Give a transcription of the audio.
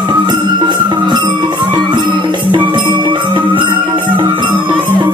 (no speech)